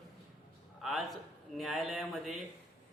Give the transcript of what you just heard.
आज न्यायालयामध्ये.